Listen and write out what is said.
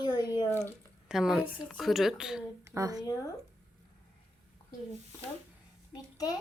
Tamam, Ben saçımı kurut. Al. Kurutuyorum. Kuruttum. Bir de.